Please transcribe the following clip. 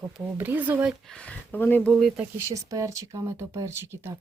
Пообрізувати. Вони були такі ще з перчиками, то перчики так.